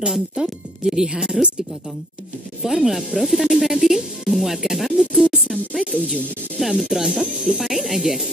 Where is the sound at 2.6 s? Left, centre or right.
Centre.